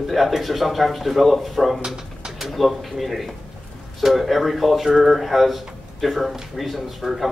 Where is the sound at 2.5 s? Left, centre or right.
Centre.